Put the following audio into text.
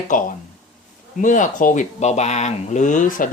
ก่อน เมื่อโควิดเบาบางหรือสะ